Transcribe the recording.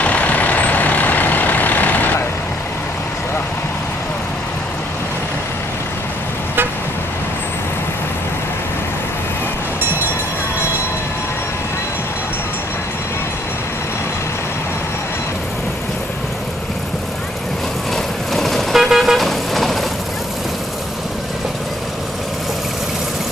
(no speech)